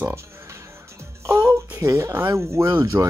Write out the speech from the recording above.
Okay, I will join.